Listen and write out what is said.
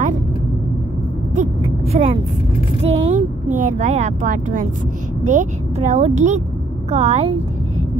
Thick friends, stay in nearby apartments. They proudly called.